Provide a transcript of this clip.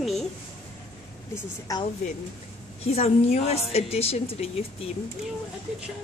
Me, this is Alvin. He's our newest addition to the youth team. New addition.